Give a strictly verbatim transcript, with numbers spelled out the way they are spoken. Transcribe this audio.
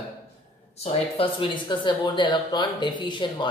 So at first we discuss about the electron deficient molecule.